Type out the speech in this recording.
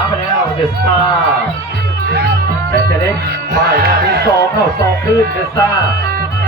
ไปแล้วเดอะสตาร์ แสนชัยเล็กป้ายหน้ามีศอกเข้าศอกขึ้นเดอะสตาร์